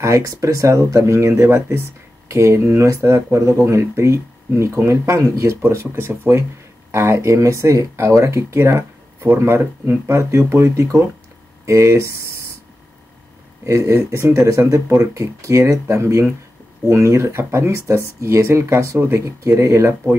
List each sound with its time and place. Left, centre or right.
0.0 s speech: right
13.7 s speech: right